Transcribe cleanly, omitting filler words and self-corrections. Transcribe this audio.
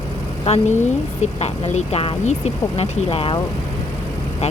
ตอนนี้ 18นาฬิกา26 นาทีแล้ว แต่